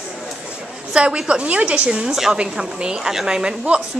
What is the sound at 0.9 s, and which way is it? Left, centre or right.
A woman's voice, centre.